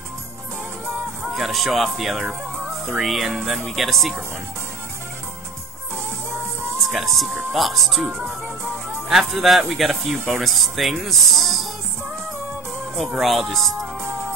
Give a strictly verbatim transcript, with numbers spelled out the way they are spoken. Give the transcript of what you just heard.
We gotta show off the other three, and then we get a secret one. It's got a secret boss, too. After that, we got a few bonus things. Overall, just